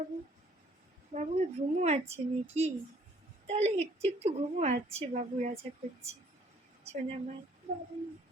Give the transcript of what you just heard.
বাবু ঘুমও আছে নাকি? তাহলে একটু একটু ঘুমও আছে বাবুর, আশা করছি। সোনামাই।